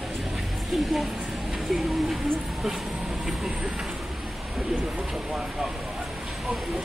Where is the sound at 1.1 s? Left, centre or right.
Centre.